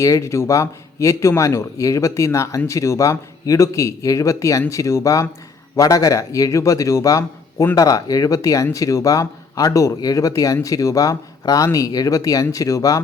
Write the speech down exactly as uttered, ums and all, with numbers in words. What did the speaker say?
ഏഴ് രൂപ, ഏറ്റുമാനൂർ എഴുപത്തി അഞ്ച് രൂപ, ഇടുക്കി എഴുപത്തി അഞ്ച് രൂപ, വടകര എഴുപത് രൂപ, കുണ്ടറ എഴുപത്തി അഞ്ച് രൂപ, അടൂർ എഴുപത്തി അഞ്ച് രൂപ, റാന്നി എഴുപത്തി അഞ്ച് രൂപ.